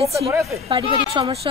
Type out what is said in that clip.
পারিবারিক সমস্যা।